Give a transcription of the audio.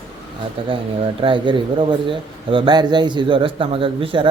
હા, તો કાંઈ નહીં, હવે ટ્રાય કરી, બરોબર છે. હવે બહાર જાય છે, જો રસ્તામાં કંઈક વિચાર.